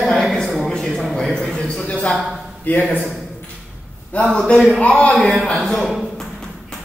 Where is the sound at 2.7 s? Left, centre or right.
Left.